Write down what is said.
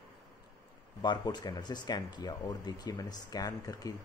Barcode scanner से scan किया और देखिए मैंने स्कैन करके।